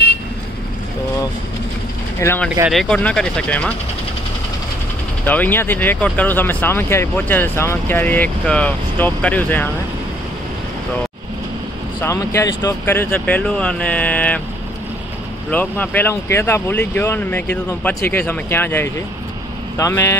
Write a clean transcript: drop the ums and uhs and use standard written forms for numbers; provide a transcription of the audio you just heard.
તો એટલા માટે કાંઈ રેકોર્ડ ન કરી શક્યો એમાં. તો હવે અહીંયાથી રેકોર્ડ કરું છું. અમે સામખિયાળી પહોંચ્યા છે. સામખિયાળી એક સ્ટોપ કર્યું છે અમે. તો સામખિયાળી સ્ટોપ કર્યું છે પહેલું. અને બ્લોગમાં પહેલાં હું કહેતા ભૂલી ગયો અને મેં કીધું તો હું પછી કહીશ અમે ક્યાં જાય છીએ. તો અમે